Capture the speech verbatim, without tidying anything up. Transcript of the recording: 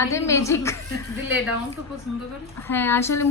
Magic. দিলে এটাও তো পছন্দ করে। হ্যাঁ, আসলে।